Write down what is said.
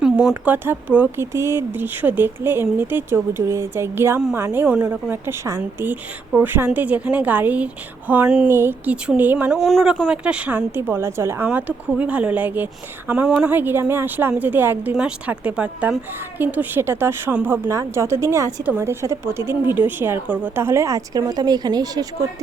মোট কথা, প্রকৃতির দৃশ্য দেখলে এমনিতেই চোখ জুড়িয়ে যায়। গ্রাম মানেই অন্যরকম একটা শান্তি, প্রশান্তি, যেখানে গাড়ির হর্ন নেই, কিছু নেই, মানে অন্যরকম একটা শান্তি বলা চলে। আমার তো খুবই ভালো লাগে। আমার মনে হয় গ্রামে আসলে আমি যদি 1-2 মাস থাকতে পারতাম, কিন্তু সেটা তো আর সম্ভব না। যতদিনই আছি তোমাদের সাথে প্রতিদিন ভিডিও শেয়ার করব। তাহলে আজকের মতো আমি এখানেই শেষ করতে।